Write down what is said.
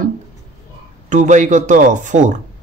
2 by কত? 4।